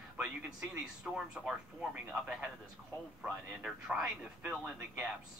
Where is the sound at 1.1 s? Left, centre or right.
Centre.